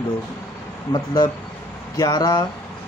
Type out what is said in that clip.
लोग, मतलब 11।